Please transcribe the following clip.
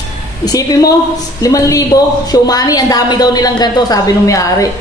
Isipin mo, 5,000, Shomani, ang dami daw nilang ganito, sabi ng may-ari.